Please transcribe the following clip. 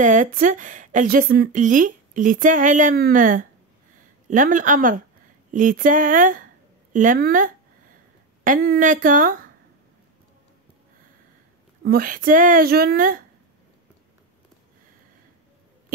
الجسم لتعلم، لم الأمر، لتعلم أنك محتاج.